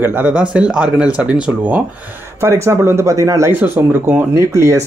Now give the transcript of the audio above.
அதை தான் செல் ஆர்கனல்ஸ் அப்படின்னு சொல்லுவோம். ஃபார் எக்ஸாம்பிள் வந்து பார்த்தீங்கன்னா லைசோசோம் இருக்கும், நியூக்ளியஸ்,